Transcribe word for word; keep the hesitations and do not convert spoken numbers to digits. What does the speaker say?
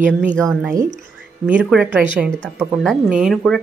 యమ్మీగా ఉన్నాయి. మీరు కూడా ట్రై చేయండి తప్పకుండా. నేను కూడా.